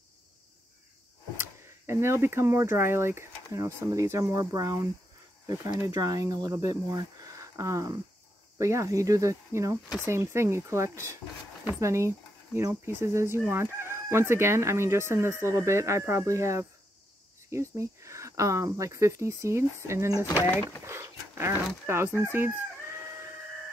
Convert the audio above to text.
And they'll become more dry. Like, I know some of these are more brown. They're kind of drying a little bit more. But yeah, you do the same thing. You collect as many, you know, pieces as you want. Once again, I mean, just in this little bit, I probably have, excuse me, like 50 seeds. And in this bag, I don't know, 1,000 seeds.